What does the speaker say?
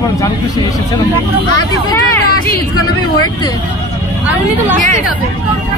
যার উদ্দেশ্যে এসেছেন? আতিফের জন্য আসছি, it's gonna be worth it. আর উনি তো লাস্টে যাবে।